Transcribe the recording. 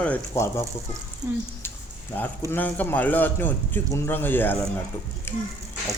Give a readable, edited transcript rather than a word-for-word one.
పెట్టుకోవాలి పక్కకు. రాసుకున్నాక మళ్ళీ వాటిని వచ్చి గుండ్రంగా చేయాలన్నట్టు.